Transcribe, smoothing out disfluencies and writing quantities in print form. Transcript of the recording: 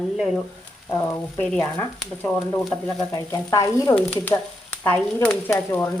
നല്ലൊരു ഉപ്പേരിയാണ്. ഇപ്പോൾ ചോറിന്റെ കൂട്ടത്തിലൊക്കെ കഴിക്കാൻ തൈരൊഴിച്ച് ആ ചോറിന്റെ.